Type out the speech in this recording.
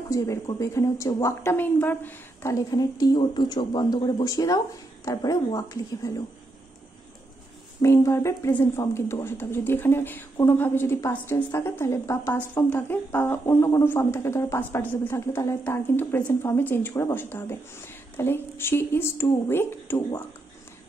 খুঁজে বের করবে। এখানে হচ্ছে ওয়াকটা মেইন ভার্ব, তাহলে এখানে TO to চোখ বন্ধ করে বসিয়ে দাও, তারপরে ওয়াক লিখে ফেলো। মেইন ভার্বের প্রেজেন্ট ফর্ম কিন্তু বসাতে হবে। যদি এখানে কোনোভাবে যদি পাস্ট টেন্স থাকে তাহলে, বা পাস্ট ফর্ম থাকে বা অন্য কোনো ফর্মে থাকে, ধরো পাস্ট পার্টিসিপল থাকলে, তাহলে তার কিন্তু প্রেজেন্ট ফর্মে চেঞ্জ করে বসাতে হবে। তাহলে she is too weak to walk.